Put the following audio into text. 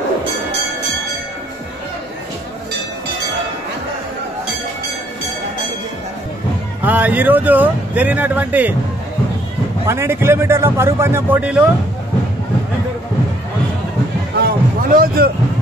ఈరోజు జరిగినటువంటి 12 కిలోమీటర్ల పరుగు పందెం పోటీలు మనోజ్.